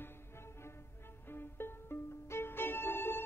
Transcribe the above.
(no speech)